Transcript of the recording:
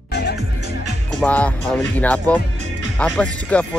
Acum am venit din apă. Apa să știi că a fost.